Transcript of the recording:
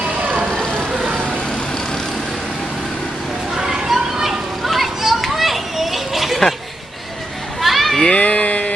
យេ។